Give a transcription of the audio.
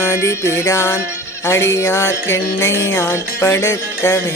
ஆதிபிரான் அடியார்க்கென்னை ஆட்படுத்த.